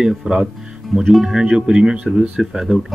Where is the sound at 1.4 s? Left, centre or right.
Right.